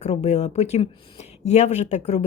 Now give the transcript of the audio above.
Робила. Потім я вже так робила.